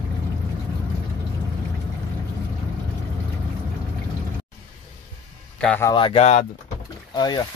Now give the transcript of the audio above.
Carro alagado. Aí, ó.